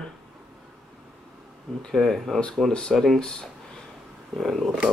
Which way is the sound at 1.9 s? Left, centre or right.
Centre.